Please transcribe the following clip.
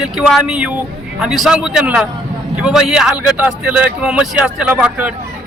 किंवा आम्ही येऊ, आम्ही सांगू त्यांना की बाबा ही हलगट असतेलं किंवा म्हशी असतेला भाकड.